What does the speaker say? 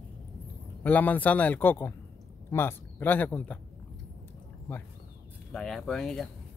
La manzana del coco. Más. Gracias, Kunta. Bye. Vaya, se pueden ir ya.